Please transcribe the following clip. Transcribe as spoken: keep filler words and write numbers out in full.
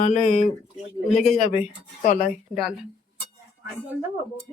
নাহলে লেগে যাবে তলায় ডাল।